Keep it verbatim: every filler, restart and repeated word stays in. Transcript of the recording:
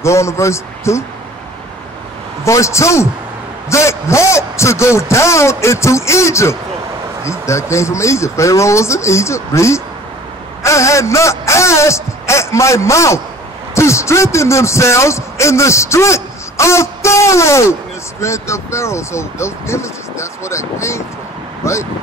Go on to verse two. Verse two. That want to go down into Egypt. See, that came from Egypt. Pharaoh was in Egypt. Read. And had not asked at my mouth to strengthen themselves in the strength of Pharaoh. In the strength of Pharaoh. So those images, that's where that came from, right?